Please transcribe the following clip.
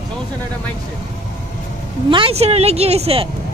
সমস্যা না, এটা মাইনসের। মাইসের হলে কি হয়েছে?